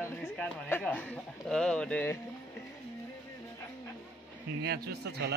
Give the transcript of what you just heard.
मुस्कान भनेको। हो भने। यहाँ चुस्त छोला।